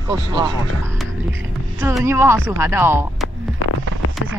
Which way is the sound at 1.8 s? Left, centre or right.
Centre.